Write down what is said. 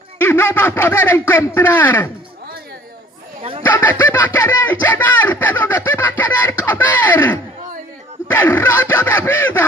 Y no va a poder encontrar. Donde tú vas a querer llenarte, donde tú vas a querer comer del rollo de vida.